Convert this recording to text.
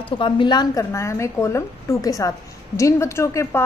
का मिलान करना है हमें कॉलम 2 के साथ। जिन बच्चों के पास।